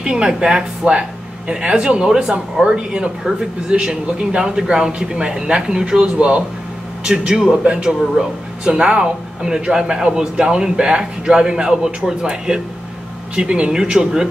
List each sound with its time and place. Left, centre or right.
0.0 s a man's voice: right